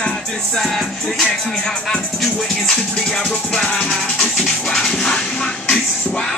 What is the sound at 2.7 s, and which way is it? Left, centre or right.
Music, centre.